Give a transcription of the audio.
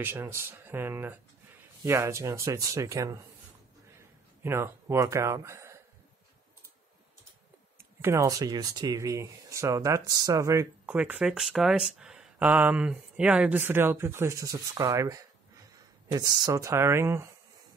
And yeah, as you can see, so you can, work out. You can also use TV. So that's a very quick fix, guys. Yeah, if this video helped you, please do subscribe. It's so tiring.